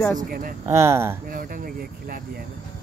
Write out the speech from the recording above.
सुन के ना। हाँ। मेरा होटल में गया, खिला दिया है ना।